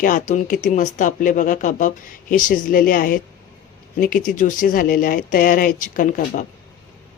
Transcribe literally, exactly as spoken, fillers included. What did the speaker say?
की आतून किती मस्त आपले बघा कबाब हे शिजलेले आहेत आणि किती ज्युसी झालेले आहेत. तयार आहे चिकन कबाब.